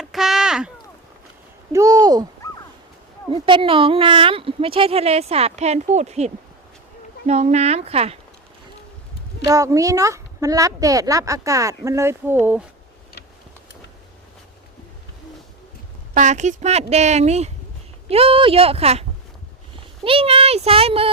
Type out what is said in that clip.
ค่ะ ดู มันเป็นหนองน้ำไม่ใช่ทะเลสาบแทนพูดผิด หนองน้ำค่ะ ดอกนี้เนาะมันรับแดดรับอากาศมันเลยโผล่ป่าคริสต์มาสแดงนี่ เยอะเยอะค่ะ นี่ไงซ้ายมือ